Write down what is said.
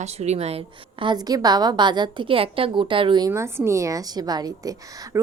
শাশুড়ি মায়ের। আজকে বাবা বাজার থেকে একটা গোটা রুই মাছ নিয়ে আসে বাড়িতে।